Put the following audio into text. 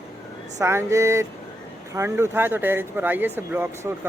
સાંજે ઠંડુ થાય તો ટેરેસ પર આવીએ છીએ બ્લોગ શૂટ.